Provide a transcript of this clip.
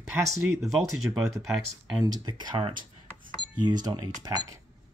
Capacity, the voltage of both the packs, and the current used on each pack.